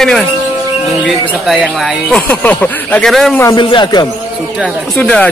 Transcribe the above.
Ini, Mas? Nungguin peserta yang lain. Oh, akhirnya mengambil piagam? Sudah. Sudah.